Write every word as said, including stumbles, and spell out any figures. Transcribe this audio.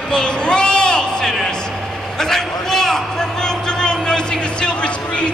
We're all sinners. As I walk from room to room, noticing the silver screen.